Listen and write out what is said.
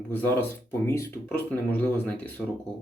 Бо зараз по місту просто неможливо знайти 40-ву.